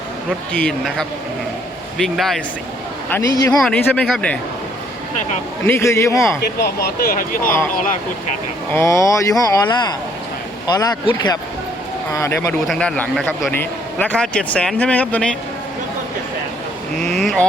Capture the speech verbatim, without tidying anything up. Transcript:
รถจีนนะครับอืมวิ่งได้สิอันนี้ยี่ห้อนี้ใช่ไหมครับเนี่ย ใช่ครับ นี่คือยี่ห้อ Great Wall Motor ครับยี่ห้อ อ๋อ ORA Good Cat ครับ อ๋อ ยี่ห้อออร่า ออร่ากู๊ดแคปอ่าเดี๋ยวมาดูทางด้านหลังนะครับตัวนี้ ราคา เจ็ดแสนใช่ไหมครับตัวนี้ เริ่มต้นเจ็ดแสนครับ อืม